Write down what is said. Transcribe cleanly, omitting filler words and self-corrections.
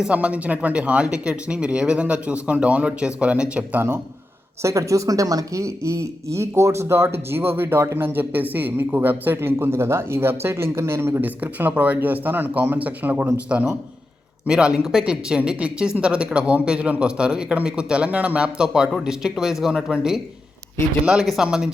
సంబంధించినటువంటి హాల్ టికెట్స్ని మీరు ఏ విధంగా చూసుకొని డౌన్లోడ్ చేసుకోవాలనేది చెప్తాను. సో ఇక్కడ చూసుకుంటే మనకి ఈ ecourts.gov.in అని చెప్పేసి మీకు వెబ్సైట్ లింక్ ఉంది కదా. ఈ వెబ్సైట్ లింక్ని నేను మీకు డిస్క్రిప్షన్లో ప్రొవైడ్ చేస్తాను అండ్ కామెంట్ సెక్షన్లో కూడా ఉంచుతాను. మీరు ఆ లింక్పై క్లిక్ చేయండి. క్లిక్ చేసిన తర్వాత ఇక్కడ హోమ్ పేజ్లోకి వస్తారు. ఇక్కడ మీకు తెలంగాణ మ్యాప్తో పాటు డిస్ట్రిక్ట్ వైజ్గా ఉన్నటువంటి ఈ జిల్లాలకి సంబంధించిన